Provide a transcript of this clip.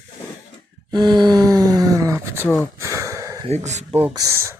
Laptop, Xbox.